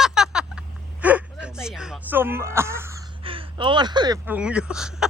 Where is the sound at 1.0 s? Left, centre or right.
Centre.